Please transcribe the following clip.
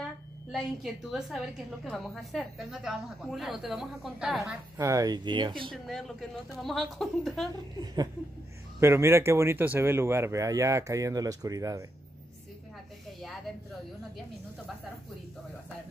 La inquietud de saber qué es lo que vamos a hacer. Pero no te vamos a contar. Julio, no te vamos a contar. Ay, Dios. Tienes que entender lo que no te vamos a contar. Pero mira qué bonito se ve el lugar, ve, allá cayendo la oscuridad. Sí, fíjate que ya dentro de unos 10 minutos va a estar oscurito, va a estar.